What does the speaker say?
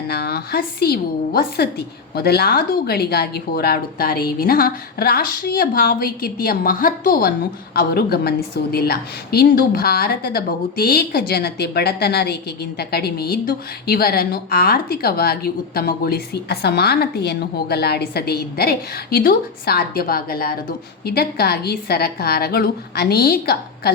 ಹಸಿವು, ವಸತಿ ಮೊದಲಾದವುಗಳಿಗಾಗಿ ಹೋರಾಡುತ್ತಾರೆ ವಿನಃ ರಾಷ್ಟ್ರೀಯ ಭಾವೈಕ್ಯತೆಯ ಮಹತ್ವವನ್ನು ಅವರು ಗಮನಿಸುವುದಿಲ್ಲ. ಇಂದು ಭಾರತದ ಬಹುತೇಕ ಜನತೆ ಬಡತನ ರೇಖೆಗಿಂತ ಕಡಿಮೆ ಇದ್ದು, ಇವರನ್ನು ಆರ್ಥಿಕವಾಗಿ ಉತ್ತಮಗೊಳಿಸಿ ಅಸಮಾನತೆಯನ್ನು ಹೋಗಲಾಡಿಸದೇ ಇದ್ದರೆ ಇದು ಸಾಧ್ಯವಾಗಲಾರದು. ಇದಕ್ಕಾಗಿ ಸರಕಾರಗಳು ಅನೇಕ.